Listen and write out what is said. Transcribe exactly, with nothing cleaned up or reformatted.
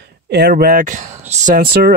Airbag sensor.